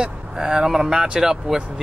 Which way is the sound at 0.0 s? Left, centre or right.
Centre.